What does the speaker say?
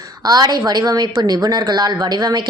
ஆடை வடிவமைப்பு நிபுணர்களால் வடிவமைக்க.